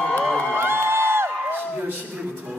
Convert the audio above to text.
12월 10일부터.